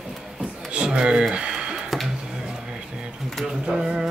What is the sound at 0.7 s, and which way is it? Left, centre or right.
Speech, right.